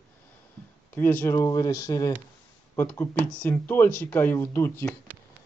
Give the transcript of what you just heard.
К вечеру вы решили подкупить синтольчика и вдуть их.